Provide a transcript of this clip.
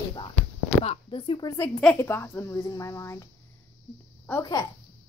Box. The Super Sick Day box. I'm losing my mind. Okay.